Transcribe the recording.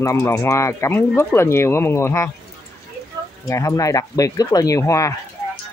Năm là hoa cắm rất là nhiều nha mọi người ha. Ngày hôm nay đặc biệt rất là nhiều hoa.